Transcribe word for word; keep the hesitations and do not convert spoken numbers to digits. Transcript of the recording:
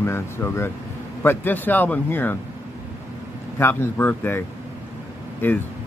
Man, so good. But this album here, Captain's Birthday, is